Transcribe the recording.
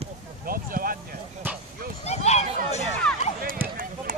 Dobrze, ładnie. Już. Spokojnie.